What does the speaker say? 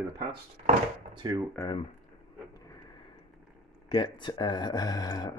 In the past to get